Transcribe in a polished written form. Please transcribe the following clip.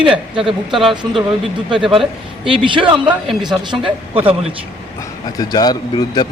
যাতে ভোক্তারা সুন্দরভাবে বিদ্যুৎ পেতে পারে, এই বিষয়ে আমরা এমডি স্যারের সঙ্গে কথা বলেছি। আচ্ছা, যার বিরুদ্ধে।